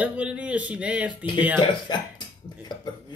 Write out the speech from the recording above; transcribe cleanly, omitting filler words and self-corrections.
That's what it is. She nasty. Yeah.